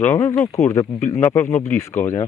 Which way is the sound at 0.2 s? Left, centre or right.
Left.